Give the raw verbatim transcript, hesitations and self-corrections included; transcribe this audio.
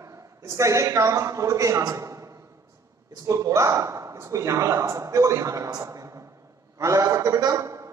इसका एक कार्बन तोड़ के यहां से इसको थोड़ा, इसको यहां लगा सकते हो और यहां लगा सकते हैं। कहां लगा सकते हो बेटा?